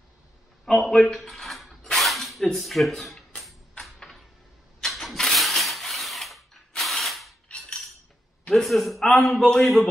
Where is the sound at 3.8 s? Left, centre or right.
Centre.